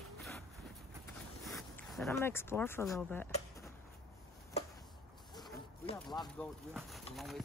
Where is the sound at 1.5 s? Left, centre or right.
Centre.